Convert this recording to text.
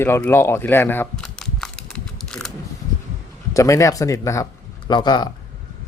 ที่เราลอกออกทีแรกนะครับ จะไม่แนบสนิทนะครับ เราก็